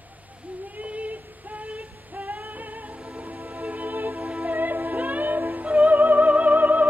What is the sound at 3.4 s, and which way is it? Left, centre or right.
Music, right.